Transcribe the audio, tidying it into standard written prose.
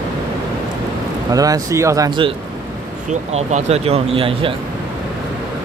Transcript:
好，这边4123次苏澳发车前往宜兰线。